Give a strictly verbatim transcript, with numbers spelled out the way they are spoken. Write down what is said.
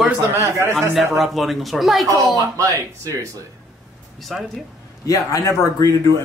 Where's the math? I'm never uploading a Soarfire. Michael. Oh, Mike, seriously. You signed a deal? Yeah, I never agreed to do.